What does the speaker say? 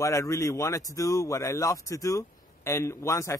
What I really wanted to do, what I love to do. And once I